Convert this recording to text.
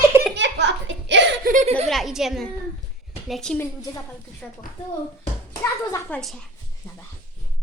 Nie boli. Dobra, idziemy. Lecimy, ludzie, zapal tu światło. Tu. Światło zapal się. Dobra.